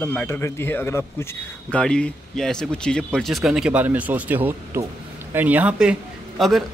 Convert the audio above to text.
Matter करती है अगर आप कुछ गाड़ी या ऐसे कुछ चीज़ें परचेस करने के बारे में सोचते हो तो। एंड यहाँ पे अगर